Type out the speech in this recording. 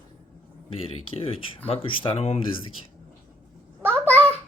1, 2, 3. Bak 3 tane mum dizdik. Baba.